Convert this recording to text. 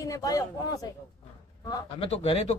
ने बायो कौन से? हाँ। हमें तो घरे तो।